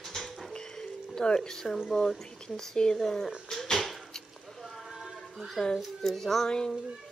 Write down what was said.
Dark symbol, if you can see that. It says design.